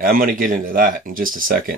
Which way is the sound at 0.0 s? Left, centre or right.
Right.